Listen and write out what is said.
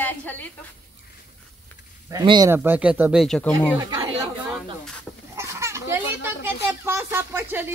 Chelito. Mira, pues que estos bichos como... Chelito, ¿qué te pasa, pues, Chelito?